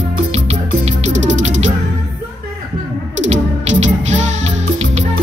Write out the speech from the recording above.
Soltera para bailar, soltera para cantar.